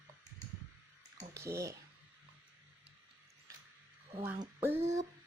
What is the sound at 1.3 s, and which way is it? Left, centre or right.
Speech, centre.